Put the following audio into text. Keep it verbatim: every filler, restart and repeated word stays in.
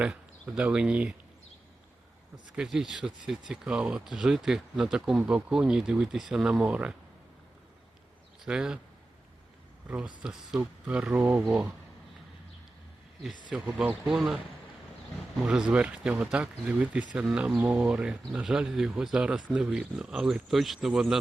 Вдалині. От скажіть, що це цікаво, от жити на такому балконі і дивитися на море. Це просто суперово. Із цього балкона, може, з верхнього так, дивитися на море. На жаль, його зараз не видно, але точно вона.